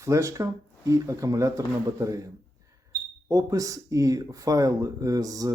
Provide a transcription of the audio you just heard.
Флешка і акумуляторна батарея. Опис і файл з